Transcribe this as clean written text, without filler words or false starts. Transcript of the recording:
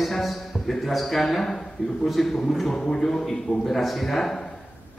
De Tlaxcala, y lo puedo decir con mucho orgullo y con veracidad.